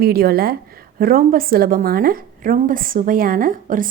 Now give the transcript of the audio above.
வீடியோவில் ரொம்ப சுலபமான ரொம்ப சுவையான ஒரு